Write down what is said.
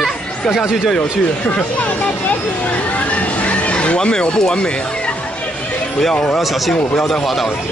掉下去就有趣了。你完美，我不完美啊！不要，我要小心，我不要再滑倒了。